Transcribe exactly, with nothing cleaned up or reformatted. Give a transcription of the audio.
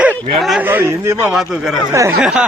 Madam તો હિન્દીમાં વાતો કરે છે.